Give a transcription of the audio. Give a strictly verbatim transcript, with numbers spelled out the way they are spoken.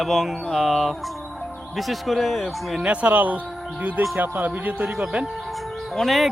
এবং আহ, বিশেষ করে ন্যাচারাল ভিউ দেখে আপনারা ভিডিও তৈরি করবেন। অনেক।